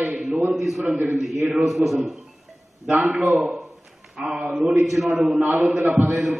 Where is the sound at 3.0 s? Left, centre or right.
Right.